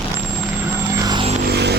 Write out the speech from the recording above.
(no speech)